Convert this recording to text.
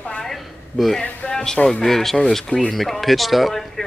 But it's all good. It's always cool to make a pit stop.